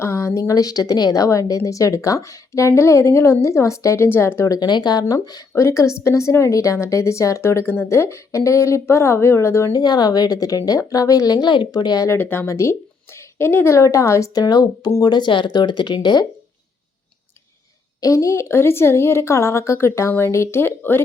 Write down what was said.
നിങ്ങളിഷ്ടത്തിന് ഏതാ വേണ്ടതെന്ന് വെച്ചാൽ എടുക്കാം. രണ്ടിലേതെങ്കിലും ഒന്ന് മസ്റ്റായിട്ടും ചേർത്ത് കൊടുക്കണേ. കാരണം ഒരു ക്രിസ്പിനെസ്സിന് വേണ്ടിയിട്ടാണ് കേട്ടോ ഇത് ചേർത്ത് കൊടുക്കുന്നത്. എന്റെ കയ്യിൽ ഇപ്പോൾ റവ ഉള്ളത് കൊണ്ട് ഞാൻ റവ എടുത്തിട്ടുണ്ട്. റവ ഇല്ലെങ്കിൽ അരിപ്പൊടി ആയാലും എടുത്താൽ മതി. ഇനി ഇതിലോട്ട് ആവശ്യത്തിനുള്ള ഉപ്പും കൂടെ ചേർത്ത് കൊടുത്തിട്ടുണ്ട്. ഇനി ഒരു ചെറിയൊരു കളറൊക്കെ കിട്ടാൻ വേണ്ടിയിട്ട് ഒരു